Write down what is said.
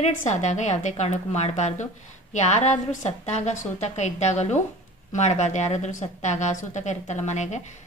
Periods ಆದಾಗ ಯಾವುದೇ ಕಾರಣಕ್ಕೂ ಮಾಡಬಾರ್ದು. ಯಾರಾದರೂ ಸತ್ತಾಗ ಸೂತಕ ಇದ್ದಾಗಲೂ ಮಾಡಬಾರ್ದು. ಯಾರಾದರೂ ಸತ್ತಾಗ ಸೂತಕ ಇರುತ್ತಲ್ಲ ಮನೆಗೆ.